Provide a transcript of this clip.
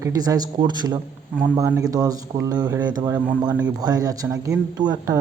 Criticise করছিল, মোহনবাগান নাকি 10 করলেও হেরে যেতে পারে, মোহনবাগান নাকি ভয়ে যাচ্ছে না। কিন্তু একটা।